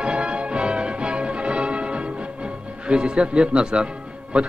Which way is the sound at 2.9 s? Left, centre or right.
Right.